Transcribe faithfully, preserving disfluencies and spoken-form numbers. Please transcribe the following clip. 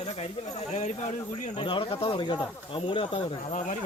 അത് അവിടെ കത്താൻ തുടങ്ങി കേട്ടോ. ആ മൂല കത്താൻ തുടങ്ങി.